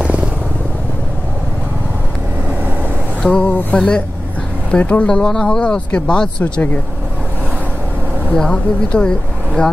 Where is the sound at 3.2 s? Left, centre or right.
Centre.